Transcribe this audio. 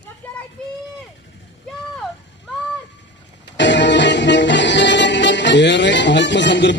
ഏറെ ആത്മസംതൃപ്തി.